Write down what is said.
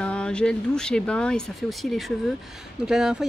Un gel douche et bain et ça fait aussi les cheveux. Donc la dernière fois, il